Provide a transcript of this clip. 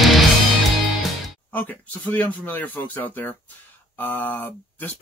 Okay, so for the unfamiliar folks out there, this